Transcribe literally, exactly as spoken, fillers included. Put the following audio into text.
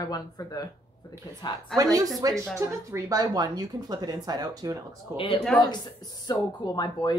One for the for the kids' hats. When you I like the three by switch to the one. three by one, you can flip it inside out too, and it looks cool. It It does. looks so cool. My boys.